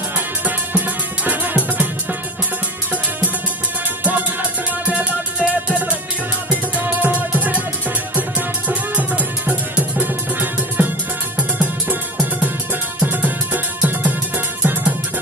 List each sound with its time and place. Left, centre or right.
0.5 s music: right
4.0 s music: right
14.6 s music: right